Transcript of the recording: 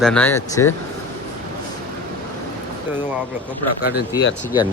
બધા નાયા જ છે. તો આપણે કપડાં કાઢીને તૈયાર થઈ ગયા.